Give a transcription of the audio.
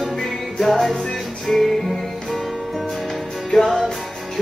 ไม่ได้สักที กับ